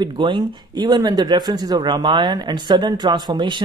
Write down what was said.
It going even when the references of Ramayana and sudden transformation.